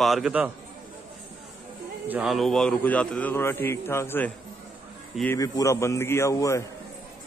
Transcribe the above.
Park था जहाँ लोग रुक जाते थे थोड़ा ठीक ठाक से, ये भी पूरा बंद किया हुआ है।